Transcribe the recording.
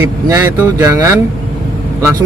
Tipnya itu jangan langsung.